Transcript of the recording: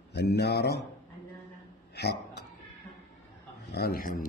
النار حق. الحمد.